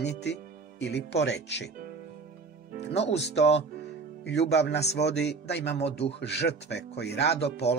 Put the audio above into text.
Ili poreći. No uz to, ljubav nas vodi da imamo duh žrtve koji rado polaže.